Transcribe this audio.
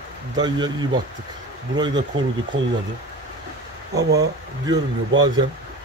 Dayıya iyi baktık. Burayı da korudu, kolladı. Ama diyorum ya bazen.